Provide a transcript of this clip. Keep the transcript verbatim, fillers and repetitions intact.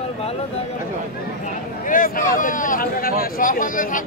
ভালো।